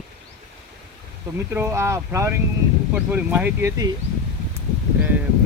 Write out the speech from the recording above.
તો મિત્રો, આ ફ્લાવરિંગ ઉપર થોડી માહિતી હતી.